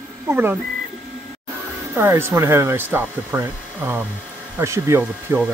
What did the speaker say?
Moving on. All right, I just went ahead and I stopped the print. I should be able to peel that.